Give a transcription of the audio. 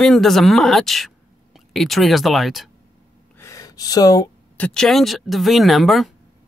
VIN doesn't match, it triggers the light. So to change the VIN number,